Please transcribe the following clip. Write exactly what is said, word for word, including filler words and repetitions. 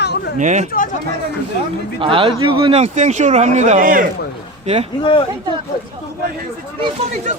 예. 아주 그냥 생쇼를 합니다. 예. 이거 이쪽.